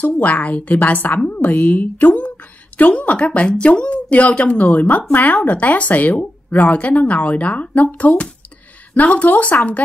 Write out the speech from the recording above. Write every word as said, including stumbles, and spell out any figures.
Xuống hoài thì bà Sẩm bị trúng trúng mà các bạn, trúng vô trong người mất máu rồi té xỉu. Rồi cái nó ngồi đó nó hút thuốc, nó hút thuốc xong cái.